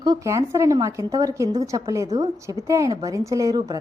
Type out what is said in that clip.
Cancer అని మాకింతవరకు ఎందుకు చెప్పలేదు? చెబితే ఆయన భరించలేరు,